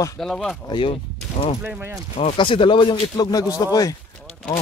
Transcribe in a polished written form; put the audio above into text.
Dalawa. Okay. Ayun. Oh. Problema yan. Oh, kasi dalawa yung itlog na gusto ko eh.